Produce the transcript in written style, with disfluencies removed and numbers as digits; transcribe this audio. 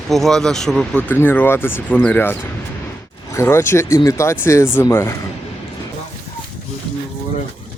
Погода, щоб потренуватися і пониряти. Коротше, імітація зими.